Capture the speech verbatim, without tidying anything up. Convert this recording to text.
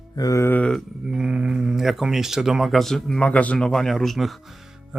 Jako miejsce do magazy- magazynowania różnych.